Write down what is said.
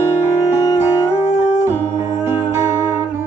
(no speech)